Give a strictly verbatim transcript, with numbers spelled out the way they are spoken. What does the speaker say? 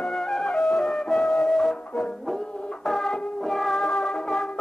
คนมีปัญญาตั้ง